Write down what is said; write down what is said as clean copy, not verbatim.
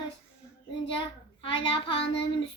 Başlayınca hala parmağımın.